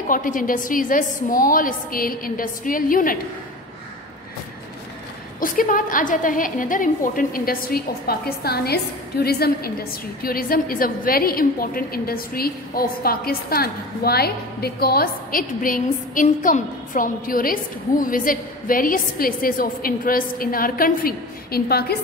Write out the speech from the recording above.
Cottage industry is a small scale industrial unit. उसके बाद आ जाता है another important industry of Pakistan is tourism industry. Tourism is a very important industry of Pakistan. Why? Because it brings income from tourists who visit various places of interest in our country. In Pakistan,